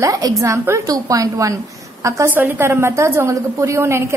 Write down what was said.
Example 2.1. அக்கா சொல்லித்தர methods உங்களுக்கு புரியும் நினைக்கிறேன்.